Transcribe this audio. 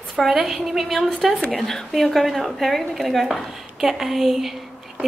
It's Friday and you meet me on the stairs again. We are going out with Perry. We're going to go get a